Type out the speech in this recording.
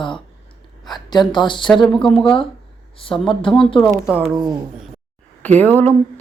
అత్యంత ఆశ్చర్యముఖముగా సమర్థవంతుడవుతాడు. కేవలం.